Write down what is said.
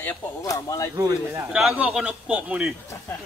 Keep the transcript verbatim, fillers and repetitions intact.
Ya pok bang, bang laju. Cara kau nak pok mu ni.